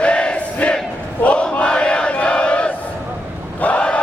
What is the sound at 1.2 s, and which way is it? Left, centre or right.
Battle cry, centre.